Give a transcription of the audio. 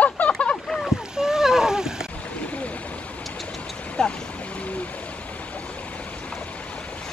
Так.